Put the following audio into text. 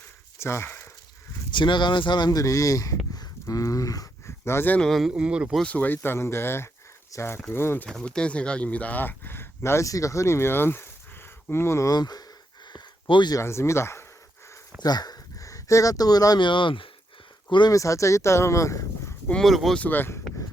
자, 지나가는 사람들이 낮에는 운무를 볼 수가 있다는데, 자, 그건 잘못된 생각입니다. 날씨가 흐리면 운무는 보이지가 않습니다. 자, 해가 뜨고 나면 구름이 살짝 있다 그러면 운무를 볼 수가.